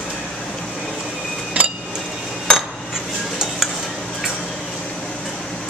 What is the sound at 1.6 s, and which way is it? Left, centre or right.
Clink, right.